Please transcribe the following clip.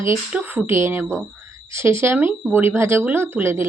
আগে একটু ফুটিয়ে নেব। শেষে আমি বড়ি ভাজাগুলো তুলে দিলাম।